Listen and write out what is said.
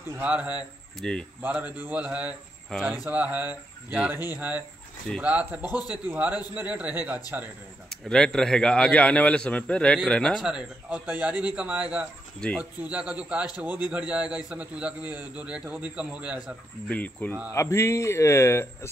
त्योहार है जी, 12 रबीउल है, हाँ। 40वां है, 11वीं है, रात है, बहुत से त्योहार है, उसमें रेट रहेगा, अच्छा रेट रहेगा। रेट रहेगा आगे आने वाले समय पे रेट रहना अच्छा रेट, और तैयारी भी कम आएगा जी। और चूजा का जो कास्ट है वो भी घट जाएगा। इस समय चूजा का भी जो रेट है वो भी कम हो गया है सर। बिल्कुल। हाँ। अभी।